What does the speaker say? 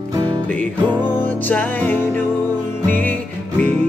ในหัวใจดวงนี้มี